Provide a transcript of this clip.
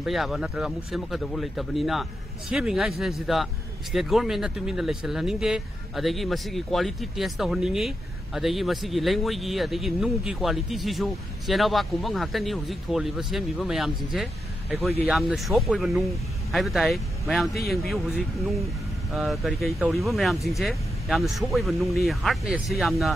ꯌꯥꯕ ꯅꯠꯇ꯭ꯔꯒ ꯑꯃꯨꯛ ꯁꯦꯝꯃꯛꯀꯗꯧꯕ ꯂꯩꯇꯕꯅꯤꯅ ꯁꯦꯝꯃꯤꯉꯥꯏꯁꯤꯗ ꯁ꯭ꯇꯦꯠ ꯒꯣꯔꯃꯦꯟꯅ ꯇꯨꯃꯤꯟꯅ ꯂꯩꯁꯜꯍꯟꯅꯤꯡꯗꯦ꯫ ꯑꯗꯒꯤ ꯃꯁꯤꯒꯤ ꯀ꯭ꯋꯥꯂꯤꯇꯤ ꯇꯦꯁ ꯇꯧꯍꯟꯅꯤꯡꯉꯤ꯫ ꯑꯗꯒꯤ ꯃꯁꯤꯒꯤ ꯂꯩꯉꯣꯏꯒꯤ ꯑꯗꯒꯤ ꯅꯨꯡꯒꯤ ꯀ꯭ꯋꯥꯂꯤꯇꯤꯁꯤꯁꯨ ꯆꯦꯅꯕꯥꯛꯀꯨꯝꯕ ꯉꯥꯛꯇꯅꯤ ꯍꯧꯖꯤꯛ ꯊꯣꯜꯂꯤꯕ ꯁꯦꯝꯃꯤꯕ ꯃꯌꯥꯝꯁꯤꯡꯁꯦ꯫ ꯑꯩꯈꯣꯏꯒꯤ ꯌꯥꯝꯅ ꯁꯣꯐ ꯑꯣꯏꯕ ꯅꯨꯡ ꯍꯥꯏꯕ ꯇꯥꯏ꯫ ꯃꯌꯥꯝ ꯑꯝꯇ ꯌꯦꯡꯕꯤꯌꯨ, ꯍꯧꯖꯤꯛ ꯅꯨꯡ ꯀꯔꯤ ꯀꯔꯤ ꯇꯧꯔꯤꯕ ꯃꯌꯥꯝꯁꯤꯡꯁꯦ ꯌꯥꯝꯅ ꯁꯣꯐ ꯑꯣꯏꯕ ꯅꯨꯡꯅꯤ, ꯍꯥꯔꯗꯅꯦꯁꯁꯦ ꯌꯥꯝꯅ꯫